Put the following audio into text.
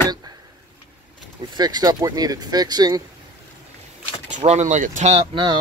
We fixed up what needed fixing. It's running like a top now.